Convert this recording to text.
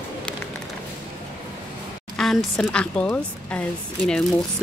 And some apples as, you know, more